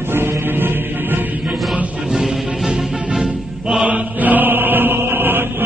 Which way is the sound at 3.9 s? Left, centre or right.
Right.